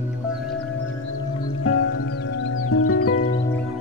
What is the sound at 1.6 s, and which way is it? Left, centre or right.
Music, left.